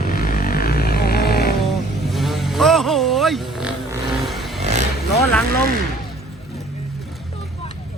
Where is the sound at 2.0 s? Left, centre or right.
Centre.